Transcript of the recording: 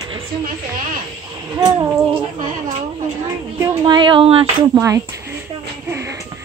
Hello. Siomai, oo nga, siomai.